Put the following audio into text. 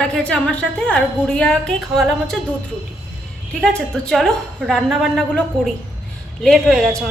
খেয়েছে আমার সাথে, আর গুড়িয়াকে খাওয়ালাম হচ্ছে দুধ রুটি। ঠিক আছে, তো চলো রান্না বান্নাগুলো করি, লেট হয়ে গেছে।